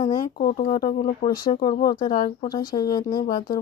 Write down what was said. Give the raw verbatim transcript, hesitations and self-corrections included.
মানে কৌটো কাউটোগুলো পরিষ্কার করবো, ওতে রাখবো না, সেই জন্যে বাদুর।